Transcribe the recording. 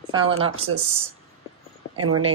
Phalaenopsis, and were named.